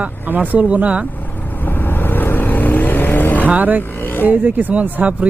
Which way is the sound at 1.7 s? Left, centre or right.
Left.